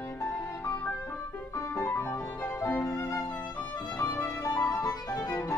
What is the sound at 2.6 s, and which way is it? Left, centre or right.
Violin, left.